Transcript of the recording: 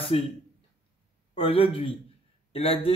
Aujourd'hui, il a